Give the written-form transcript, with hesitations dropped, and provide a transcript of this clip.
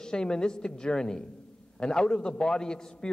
Shamanistic journey, an out-of-the-body experience.